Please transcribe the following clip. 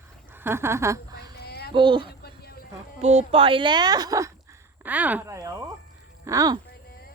ปู่ปล่อยแล้ว อ้าว อะไรเอา อ้าว